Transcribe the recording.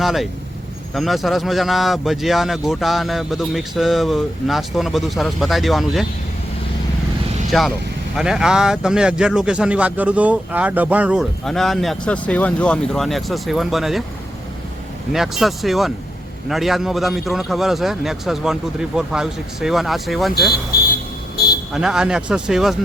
ભોજનાલય. તમને સરસ મજાના ભજીયા અને ગોટા અને બધું મિક્સ નાસ્તો ને બધું સરસ બતાવી દેવાનું છે. ચાલો, અને આ તમને એક્ઝેક્ટ લોકેશનની વાત કરું તો આ ડભાણ રોડ અને આ નેક્સસ 7. જો મિત્રો, આ નેક્સસ 7 બને છે. નેક્સસ 7 નડિયાદમાં બધા મિત્રોને ખબર હશે. નેક્સસ 1, 2, 3, 4, 5, 6, 7, આ 7 છે અને આ નેક્સસ 7.